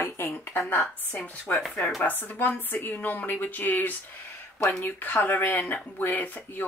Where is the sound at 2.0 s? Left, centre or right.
Left.